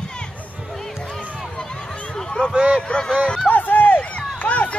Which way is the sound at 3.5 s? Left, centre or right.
Left.